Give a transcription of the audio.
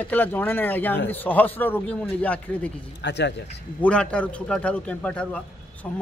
ଏକଲା ଜଣେ ନାହିଁ ଆଜ୍ଞା, ଏମିତି ସହସ୍ର ରୋଗୀ ମୁଁ ନିଜେ ଆଖିରେ ଦେଖିଛି। ଆଚ୍ଛା ଆଚ୍ଛା। ବୁଢ଼ା ଠାରୁ, ଛୋଟା ଠାରୁ, କେମ୍ପା ଠାରୁ।